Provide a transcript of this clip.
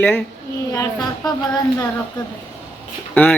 ಈ 2000 ರೂಪಾಯಿ ಬರಂದ ರೊಕ್ಕದ. ಹಾಂ.